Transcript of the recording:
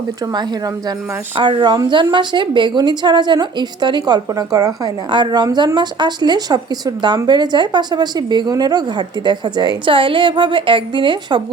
পবিত্র মাহে রমজান মাস। আর রমজান মাসে বেগুনি ছাড়া যেন ইফতারি কল্পনা করা হয় না। আর রমজান মাস আসলে সবকিছুর দাম বেড়ে যায়, পাশাপাশি বেগুনেরও ঘাটতি দেখা যায়। চাইলে এভাবে একদিনে সব।